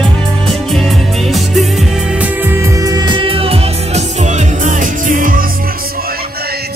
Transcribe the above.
Не мечты, остров свой найти.